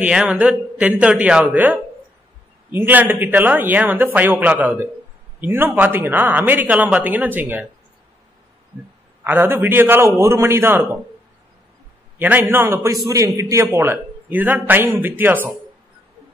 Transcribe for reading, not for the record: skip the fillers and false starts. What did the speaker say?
ஏன் வந்து 10:30 ஆகுது, இங்கிலாந்து கிட்டலாம் ஏன் வந்து 5 o'clock ஆகுது. இன்னும் பாத்தீங்கன்னா அமெரிக்காலாம் பாத்தீங்கன்னு வச்சுங்க, அதாவது விடிய காலம் 1 மணி தான் இருக்கும். ஏன்னா இன்னும் அங்க போய் சூரியன் கிட்டே போல. இதுதான் டைம் வித்தியாசம்.